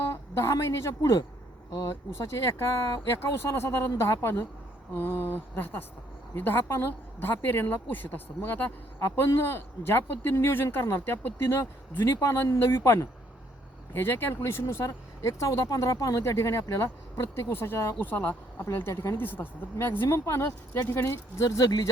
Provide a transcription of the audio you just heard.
10 महिन्याच्या पुढं ऊसाचे एका एका ऊसाला साधारण 10 पानं राहत असतात. म्हणजे 10 पानं 10 पेऱ्यांना पोषत असतात. मग आता आपण ज्या पद्धतीनं नियोजन करणार त्या पद्धतीनं जुनी पानं आणि नवी पानं ह्याच्या कॅल्क्युलेशननुसार एक 14-15 पानं त्या ठिकाणी आपल्याला प्रत्येक ऊसाला आपल्याला त्या ठिकाणी दिसत असतात. तर मॅक्झिमम पानं त्या ठिकाणी जर जगली.